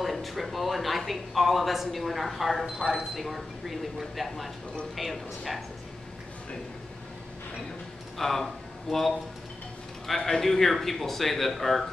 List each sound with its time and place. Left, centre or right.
0.0 s speech: centre
2.6 s speech: centre
3.2 s speech: centre
8.2 s speech: centre
10.0 s speech: centre